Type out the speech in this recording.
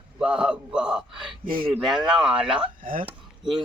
బాబా, నీకు పెళ్ళాలా?